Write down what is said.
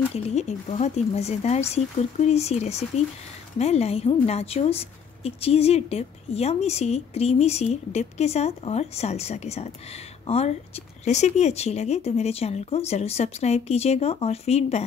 के लिए एक बहुत ही मज़ेदार सी कुरकुरी सी रेसिपी मैं लाई हूँ, नाचोस एक चीज़ी dip, yummy सी क्रीमी सी डिप के साथ और सालसा के साथ। और रेसिपी अच्छी लगे तो मेरे चैनल को ज़रूर सब्सक्राइब कीजिएगा और फीडबैक।